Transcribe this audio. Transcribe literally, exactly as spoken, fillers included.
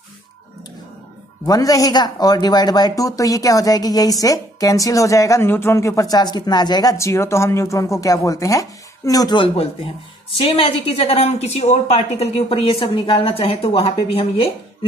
One रहेगा और divide by two, तो ये क्या हो जाएगी, ये इससे कैंसिल हो जाएगा, न्यूट्रॉन के ऊपर चार्ज कितना आ जाएगा, जीरो। तो हम न्यूट्रॉन को क्या बोलते हैं, न्यूट्रल बोलते हैं। Same as it is अगर हम किसी और पार्टिकल के ऊपर ये सब निकालना चाहें तो वहां पे भी हम ये।